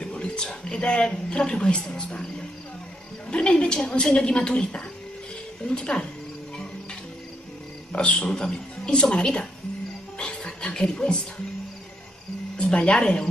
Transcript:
Debolezza. Ed è proprio questo lo sbaglio. Per me invece è un segno di maturità. Non ti pare? Assolutamente. Insomma, la vita è fatta anche di questo. Sbagliare è un